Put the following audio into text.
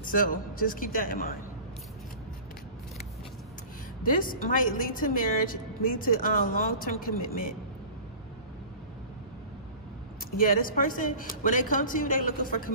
So just keep that in mind. This might lead to marriage, lead to long-term commitment. Yeah, this person, when they come to you, they're looking for commitment.